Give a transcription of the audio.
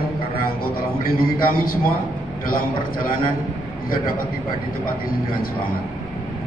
Karena Engkau telah melindungi kami semua dalam perjalanan hingga dapat tiba di tempat ini dengan selamat.